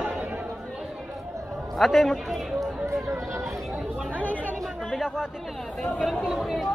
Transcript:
Ate, pabili ako, ate.